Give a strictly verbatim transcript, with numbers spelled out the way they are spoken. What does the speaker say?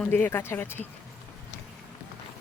মন্দিরের কাছাকাছি।